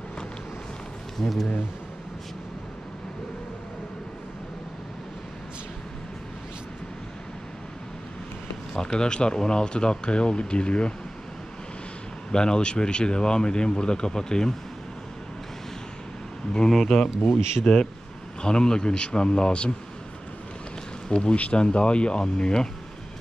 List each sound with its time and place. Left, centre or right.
1.1 s speech: centre
8.7 s speech: centre
12.3 s speech: centre
16.5 s speech: centre
17.7 s speech: left
21.1 s speech: left